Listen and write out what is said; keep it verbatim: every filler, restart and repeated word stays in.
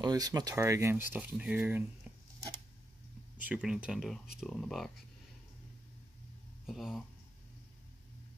Oh, there's some Atari games stuffed in here, and Super Nintendo still in the box. But uh,